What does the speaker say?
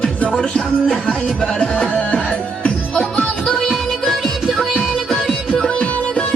তোর সামনে হাই বাড়াই। ও বন্ধু, এন গরি তুই, এন গরি তুই, এন গরি।